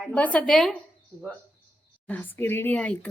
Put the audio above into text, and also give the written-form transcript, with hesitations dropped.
Bus ಅದೇ. ಹಾಸಿಗೆ ready ಆಯಿತು.